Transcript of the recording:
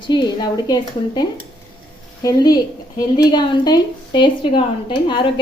ఇలా ఉడికేసుకుంటే హెల్దీగా ఉంటాయి, టేస్ట్గా ఉంటాయి, ఆరోగ్య.